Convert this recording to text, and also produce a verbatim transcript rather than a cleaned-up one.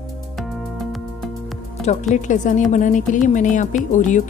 Chocolate lasagne बनाने के लिए मैंने यहाँ पे ओरियो।